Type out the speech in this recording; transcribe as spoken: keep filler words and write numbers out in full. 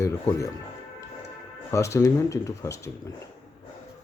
এগুলো করি আমরা। First element into first element.